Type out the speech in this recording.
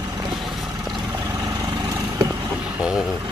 โอ้